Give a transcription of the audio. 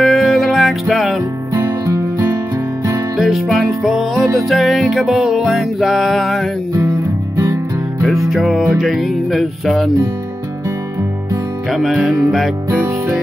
The Langston. This one's for the sake of auld lang syne, 'cause Georgina's son coming back to see.